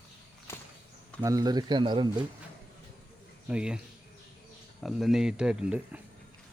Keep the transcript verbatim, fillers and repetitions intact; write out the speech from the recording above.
നല്ലൊരു കിണറുണ്ട്. നോക്കിയേ, നല്ല നീറ്റായിട്ടുണ്ട്.